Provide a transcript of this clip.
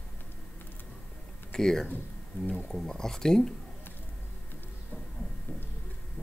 Keer 0,18.